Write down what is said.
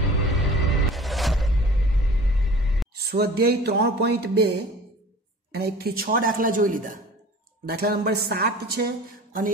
સ્વાધ્યાય 3.2 અને 1થી 6 દાખલા જોઈ લીધા. દાખલા નંબર 7 છે અને.